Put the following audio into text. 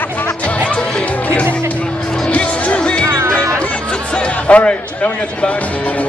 All right, now we got you back.